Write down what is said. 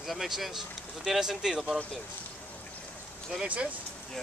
Does that make sense? ¿Eso tiene sentido para ustedes? Does that make sense?